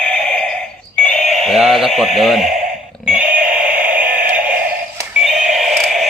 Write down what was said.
เวลาจะกดเดิน